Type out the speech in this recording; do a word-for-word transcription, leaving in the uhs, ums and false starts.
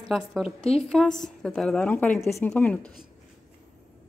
Las torticas se tardaron cuarenta y cinco minutos.